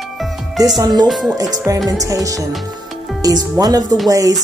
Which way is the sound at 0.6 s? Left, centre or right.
Right.